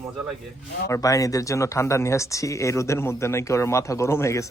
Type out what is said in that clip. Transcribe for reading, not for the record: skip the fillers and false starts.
মজা লাগে। আমার বাহিনীদের জন্য ঠান্ডা নিয়ে আসছি, এই রোদের মধ্যে নাকি ওর মাথা গরম হয়ে গেছে।